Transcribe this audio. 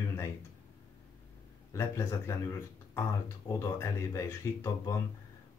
Bűneit. Leplezetlenül állt oda elébe, és hitt abban,